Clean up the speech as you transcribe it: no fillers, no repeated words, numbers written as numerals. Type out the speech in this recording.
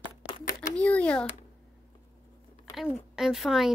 Amelia! I'm fine.